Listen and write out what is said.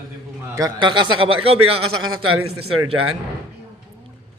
Kakasa ka ba? Ikaw, ba kakasa ka sa challenge ni Sir John?